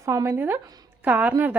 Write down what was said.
Form అయింది కదా, corner.